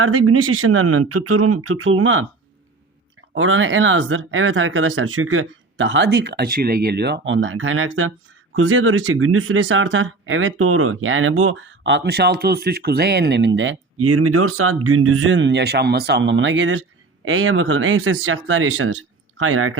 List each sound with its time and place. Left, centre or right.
0.0 s speech: right
3.3 s speech: right
13.6 s speech: right